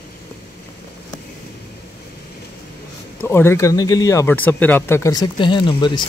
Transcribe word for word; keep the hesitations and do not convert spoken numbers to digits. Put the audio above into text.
तो ऑर्डर करने के लिए आप व्हाट्सएप पे राब्ता कर सकते हैं, नंबर इस।